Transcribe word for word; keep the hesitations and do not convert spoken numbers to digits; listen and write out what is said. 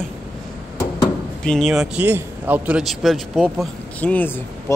Pininho aqui, altura de espelho de popa quinze.